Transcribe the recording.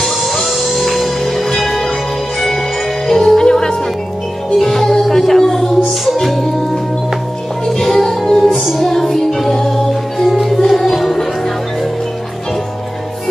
Ano oras mo? It happens again. It happens every now and then.